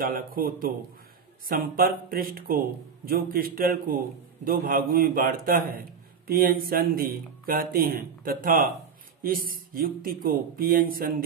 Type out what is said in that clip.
चालक हो तो संपर्क पृष्ठ को जो क्रिस्टल को दो भागों में बांटता है पीएन संधि कहते हैं तथा इस युक्ति को पीएन संधि।